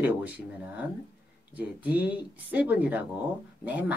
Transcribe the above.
보시면은 이제 D7이라고 맨.